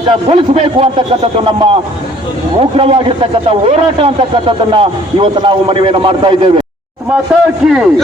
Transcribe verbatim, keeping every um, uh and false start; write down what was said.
ಗೊಳಿಸಬೇಕು ಅಂತಕ್ಕಂಥದ್ದು ನಮ್ಮ ಉಗ್ರವಾಗಿರ್ತಕ್ಕಂಥ ಹೋರಾಟ ಅಂತಕ್ಕಂಥದ್ದನ್ನ ಇವತ್ತು ನಾವು ಮನವಿಯನ್ನು ಮಾಡ್ತಾ ಇದ್ದೇವೆ. ಮಾತಾ ಕಿ.